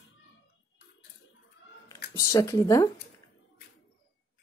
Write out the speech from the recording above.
بالشكل ده.